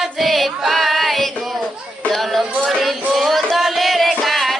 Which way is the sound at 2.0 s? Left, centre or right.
Centre.